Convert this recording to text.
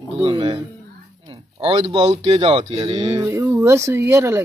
2 mm। और बहुत तेज आवत है रे। उहे सुइए रहले।